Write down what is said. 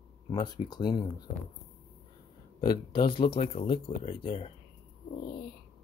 He must be cleaning himself. But it does look like a liquid right there. Yeah.